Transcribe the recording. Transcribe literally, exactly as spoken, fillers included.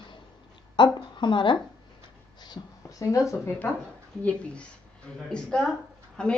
अब हमारा सिंगल सोफे का ये पीस, इसका हमें।